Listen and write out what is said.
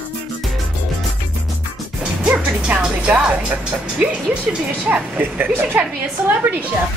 You're a pretty talented guy. You should be a chef. You should try to be a celebrity chef.